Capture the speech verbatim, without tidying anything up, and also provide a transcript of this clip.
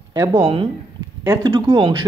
এবং এতটুকু অংশ।